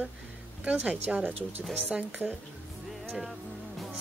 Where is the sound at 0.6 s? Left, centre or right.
Right.